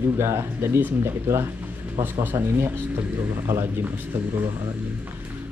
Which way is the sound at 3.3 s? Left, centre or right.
Right.